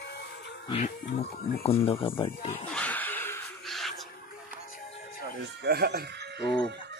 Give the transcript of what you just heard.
मुकुंदो का बर्थडे। तो।